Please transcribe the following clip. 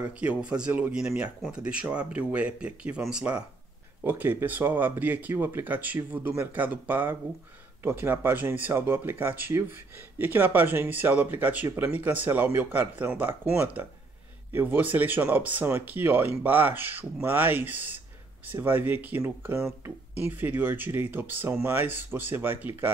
Aqui eu vou fazer login na minha conta, deixa eu abrir o app aqui, vamos lá. Ok, pessoal, abri aqui o aplicativo do Mercado Pago, tô aqui na página inicial do aplicativo. E aqui na página inicial do aplicativo, para me cancelar o meu cartão da conta, eu vou selecionar a opção aqui, ó, embaixo, mais. Você vai ver aqui no canto inferior direito a opção mais, você vai clicar.